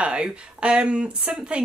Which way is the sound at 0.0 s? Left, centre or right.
Right.